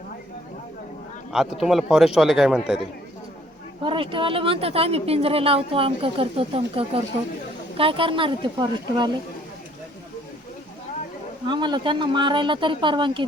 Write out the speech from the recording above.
आता तुम्हाला फॉरेस्टवाले काय म्हणताय ते? फॉरेस्टवाले म्हणतात आम्ही पिंजरे लावतो, अमकं करतो, तमकं करतो. काय करणार आहे ते फॉरेस्टवाले? आम्हाला त्यांना मारायला तरी परवानगी.